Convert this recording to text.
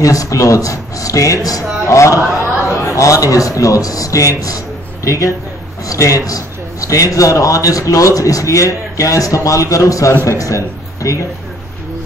His clothes, stains are on his clothes, stains, ठीक है, stains are on his clothes, इसलिए क्या इस्तेमाल करो, सर्फ एक्सेल, ठीक है।